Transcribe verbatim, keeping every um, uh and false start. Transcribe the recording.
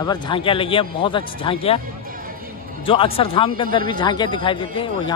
पर झांकियाँ लगी है, बहुत अच्छी झांकियाँ, जो अक्षरधाम के अंदर भी झांकियाँ दिखाई देती है वो यहाँ।